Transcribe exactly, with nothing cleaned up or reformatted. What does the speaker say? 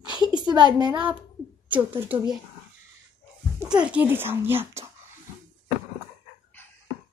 इसके बाद मैं ना आप जो तो भी है करके दिखाऊंगी आपको।